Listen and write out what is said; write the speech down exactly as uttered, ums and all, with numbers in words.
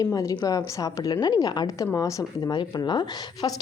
மாதிரி இப்போ சாப்பிடலன்னா நீங்கள் அடுத்த மாதம் இந்த மாதிரி பண்ணலாம். ஃபஸ்ட்.